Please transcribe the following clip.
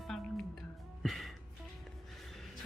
빠릅니다.